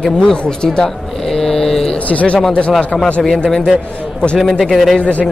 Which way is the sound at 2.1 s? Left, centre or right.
Left.